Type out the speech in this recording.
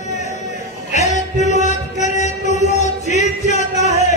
एतमाद करे तो वो जीत जाता है।